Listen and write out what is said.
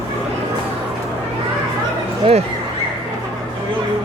에이.